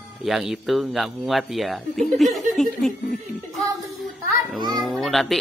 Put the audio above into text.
Yang itu nggak muat ya. Ting, ting, ting, ting. Oh, nanti.